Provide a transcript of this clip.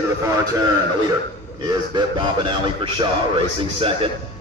To the far turn, the leader is Bip Bop and Alley for Shaw, racing second.